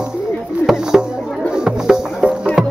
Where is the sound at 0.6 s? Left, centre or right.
Centre.